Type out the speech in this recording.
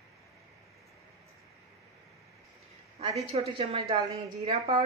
आधी छोटी चम्मच डाल देंगे जीरा पाउडर।